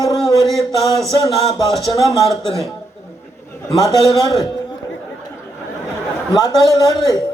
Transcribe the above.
3.5 ತಾಸ ನಾ ಭಾಷಣ ಮಾಡ್ತೇನೆ. ಮಾತಾಡಬೇಡ್ರಿ, ಮಾತಾಡಬೇಡ್ರಿ.